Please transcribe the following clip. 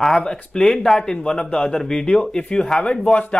I have explained that in one of the other video. If you haven't watched